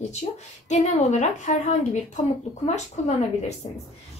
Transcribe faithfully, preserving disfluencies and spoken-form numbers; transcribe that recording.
Geçiyor. Genel olarak herhangi bir pamuklu kumaş kullanabilirsiniz.